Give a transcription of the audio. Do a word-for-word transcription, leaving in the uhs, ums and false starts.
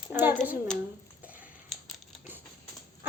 Але Добре. дуже мило.